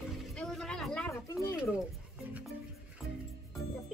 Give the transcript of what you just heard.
No la hagas larga, pe negro.